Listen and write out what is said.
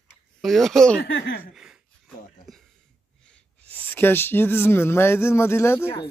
Yo'q. Skash yedingizmi? Nima edi, nima deyiladi?